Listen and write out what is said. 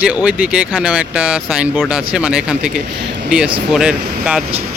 যে ওইদিকে এখানেও একটা সাইনবোর্ড আছে, মানে এখান থেকে DS4-এর কাজ।